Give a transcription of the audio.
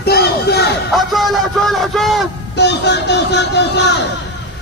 动算！啊，追了追了追！动算动算动算！